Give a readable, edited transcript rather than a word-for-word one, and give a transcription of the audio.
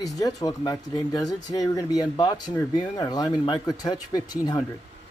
Ladies and gents, welcome back to Dame Does It. Today we're going to be unboxing and reviewing our Lyman MicroTouch 1500.